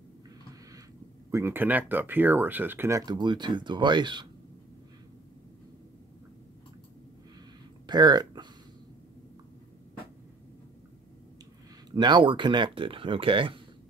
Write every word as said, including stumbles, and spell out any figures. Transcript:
We can connect up here where it says connect the Bluetooth device. Pair it. Now we're connected, okay?